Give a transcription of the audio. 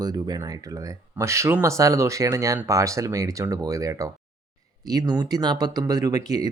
രൂപയാണ് ആയിട്ടുള്ളത്. മഷ്റൂം മസാല ദോശയാണ് ഞാൻ പാഴ്സൽ മേടിച്ചുകൊണ്ട് പോയത് കേട്ടോ. ഈ 149 രൂപയ്ക്ക്.